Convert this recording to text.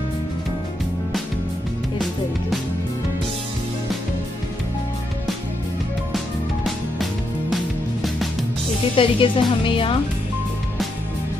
इस तरीके से। इसी तरीके से हमें यहाँ।